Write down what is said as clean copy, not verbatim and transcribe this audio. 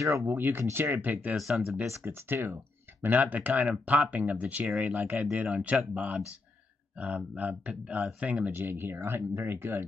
Sure, you can cherry pick those sons of biscuits too, but not the kind of popping of the cherry like I did on Chuck Bob's thingamajig here. I'm very good.